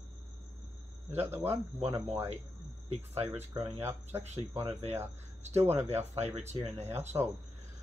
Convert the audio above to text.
Is that the one? One of my big favourites growing up. It's actually still one of our favourites here in the household.